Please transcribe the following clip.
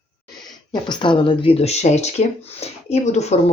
Я поставила дві дощечки і буду формувати.